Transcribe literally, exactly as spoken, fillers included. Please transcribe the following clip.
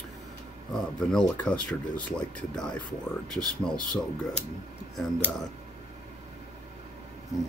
Uh, vanilla custard is like to die for. It just smells so good. And uh, mm.